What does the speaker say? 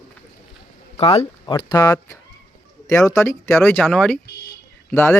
কাল অর্থাৎ 13 তারিখ, 13ই জানুয়ারি দাদাদের।